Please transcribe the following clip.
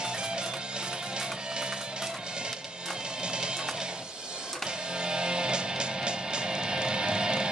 (no speech)